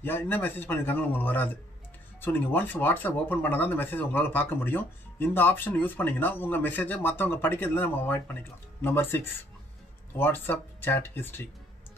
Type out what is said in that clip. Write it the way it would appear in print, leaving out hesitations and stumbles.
என்ன மெசேஜ் பண்ணியிருக்காங்கன்னு உங்களுக்கு வராது. ஸோ நீங்கள் once WhatsApp open பண்ணால் தான் அந்த மெசேஜ் உங்களால் பார்க்க முடியும். இந்த ஆப்ஷன் யூஸ் பண்ணிங்கன்னா உங்கள் மெசேஜை மற்றவங்க படிக்கிறதுல நம்ம அவாய்ட் பண்ணிக்கலாம். Number 6, WhatsApp chat history.